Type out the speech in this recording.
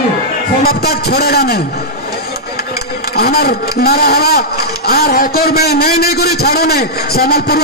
तब तक छोड़ेगा नहीं। ଆମର ନାରା ହେବା, ଆର୍ ହାଇକୋର୍ଟ ମେଁ ନାଇଁ ନେଇକରି ଛାଡ଼ୁ ନାଇଁ, ସମ୍ବଲପୁର।